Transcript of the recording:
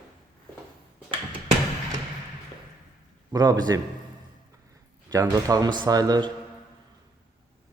Bura bizim gənc otağımız sayılır.